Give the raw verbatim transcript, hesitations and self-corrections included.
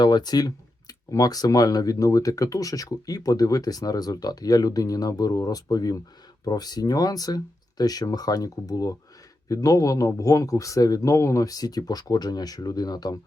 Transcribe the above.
Ціль максимально відновити катушечку і подивитись на результат. Я людині наберу, розповім про всі нюанси, те, що механіку було відновлено, обгонку, все відновлено, всі ті пошкодження, що людина там.